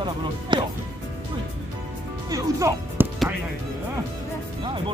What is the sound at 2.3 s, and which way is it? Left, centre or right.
Speech, centre.